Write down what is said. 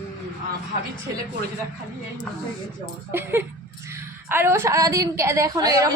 ভাবি ছেলে করেছে, দেখ খালি এই মুছে গেছে অবস্থা। আর ও সারাদিন দেখো না এরকম।